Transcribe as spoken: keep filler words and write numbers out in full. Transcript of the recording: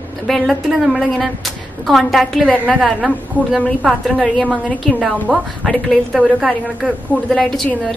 വെള്ളത്തിൽ നമ്മളിങ്ങനെ കോണ്ടാക്റ്റിൽ വരുന്ന കാരണം കൂടുതൽ നമ്മൾ ഈ പാത്രം കഴുകിയും അങ്ങനെയൊക്കെ ഉണ്ടാകുമ്പോൾ അടുക്കളയിലത്തെ ഓരോ കാര്യങ്ങളൊക്കെ കൂടുതലായിട്ട് ചെയ്യുന്നവർക്ക്.